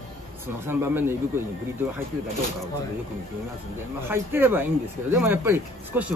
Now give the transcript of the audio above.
その3番目の胃袋にブリッドが入ってるかどうかをちょっとよく見てみますんで、まあ、入ってればいいんですけど、でもやっぱり少し。